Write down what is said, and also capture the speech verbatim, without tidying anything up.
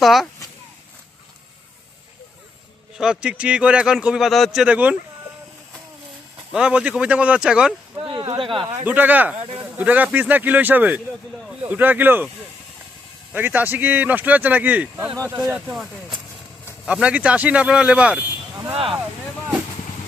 তা সব চিকচিকি করে এখন কপি পাতা হচ্ছে দেখুন। দাদা বলছি কপির দাম কত হচ্ছে এখন? দু টাকা। দু টাকা পিস না কিলো হিসাবে? দু টাকা কিলো। নাকি চাষি কি নষ্ট হচ্ছে নাকি? আপনার কি চাষি না আপনারা লেবার?